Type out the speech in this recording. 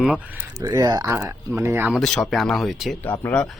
মানে আমাদের শপে আনা হয়েছে। তো আপনারা